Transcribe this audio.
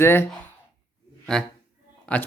Heh. Aç.